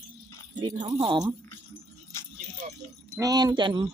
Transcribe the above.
ดินหอมๆ แม่นจ้ะนี่